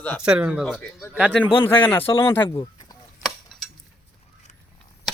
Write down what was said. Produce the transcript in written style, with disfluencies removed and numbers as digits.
Chairman বাজার। কাজ যেন বন্ধ থাকে না, চলমান থাকবো।